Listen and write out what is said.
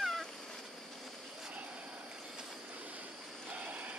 (no speech)